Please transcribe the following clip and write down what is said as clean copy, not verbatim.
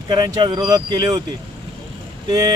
शेतकऱ्यांच्या विरोधात केले होते ते.